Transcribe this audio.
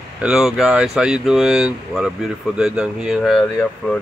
Hello guys, how you doing? What a beautiful day down here in Hialeah, Florida.